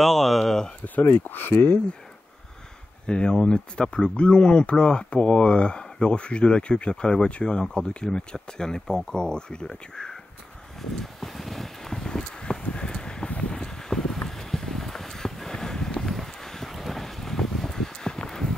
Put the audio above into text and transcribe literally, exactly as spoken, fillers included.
Alors, euh, le soleil est couché et on tape le long long plat pour euh, le refuge de la Queue, puis après la voiture, il y a encore deux kilomètres quatre et on n'est pas encore au refuge de la Queue.